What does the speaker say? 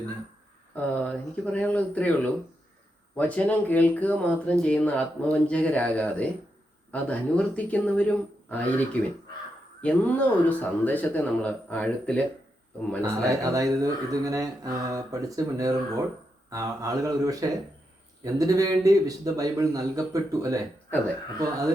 എനിക്ക് പറയാനുള്ളത് ഇത്രയേ ഉള്ളൂ. വചനം കേൾക്കുക മാത്രം ചെയ്യുന്ന ആത്മവഞ്ചകരാകാതെ അത് അനുവർത്തിക്കുന്നവരും ആയിരിക്കുവിൻ എന്ന ഒരു സന്ദേശത്തെ നമ്മൾ ആഴത്തിൽ മനസ്സിലാക്കണം. അതായത് ഇതിങ്ങനെ പഠിച്ച് മുന്നേറുമ്പോൾ ആളുകൾ ഒരുപക്ഷെ എന്തിനു വേണ്ടി വിശുദ്ധ ബൈബിൾ നൽകപ്പെട്ടു അല്ലേ? അതെ. അപ്പോൾ അത്.